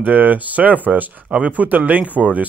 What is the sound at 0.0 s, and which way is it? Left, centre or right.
Speech, right.